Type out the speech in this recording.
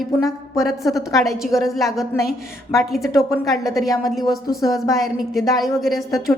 पुन्हा परत सतत काढायची गरज लागत नाही. बाटलीचं टोपण काढलं तर यामधली वस्तू सहज बाहेर निघते. डाळी वगैरे असतात.